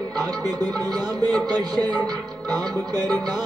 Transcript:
आके दुनिया में बशर काम करना।